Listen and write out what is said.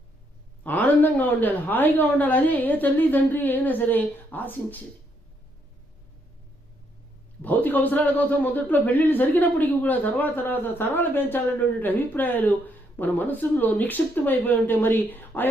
ఆనందంగా ఉండాలి, హాయిగా ఉండాలి. అదే ఏ తల్లి తండ్రి అయినా సరే ఆశించేది. భౌతిక అవసరాల కోసం మొదట్లో పెళ్ళిళ్ళు జరిగినప్పటికీ కూడా తర్వాత తర్వాత తరాలు పెంచాలనేటువంటి అభిప్రాయాలు మన మనసుల్లో నిక్షిప్తమైపోయి ఉంటే మరి ఆ